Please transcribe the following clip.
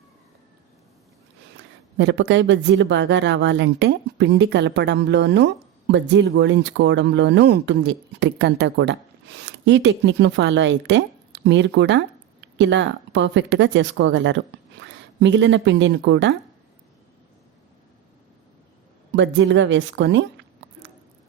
మిరపకాయ బజ్జీలు బాగా రావాలంటే పిండి కలపడంలోనూ బజ్జీలు గోళించుకోవడంలోనూ ఉంటుంది ట్రిక్ అంతా కూడా. ఈ టెక్నిక్ను ఫాలో అయితే మీరు కూడా ఇలా పర్ఫెక్ట్గా చేసుకోగలరు. మిగిలిన పిండిని కూడా బజ్జీలుగా వేసుకొని.